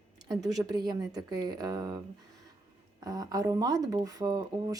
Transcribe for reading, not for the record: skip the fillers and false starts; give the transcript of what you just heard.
Дуже приємний такий аромат був у.